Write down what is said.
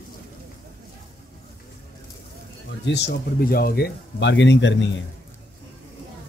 और जिस शॉप पर भी जाओगे बार्गेनिंग करनी है।